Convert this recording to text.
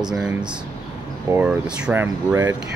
Thousands or the SRAM Red.